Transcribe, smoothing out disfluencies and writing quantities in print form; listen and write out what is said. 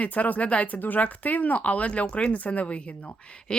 Це розглядається дуже активно, але для України це невигідно. І